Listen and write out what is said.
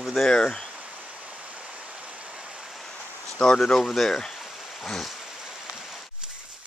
Over there. Started over there.